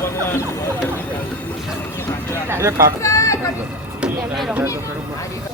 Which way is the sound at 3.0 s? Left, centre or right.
Left.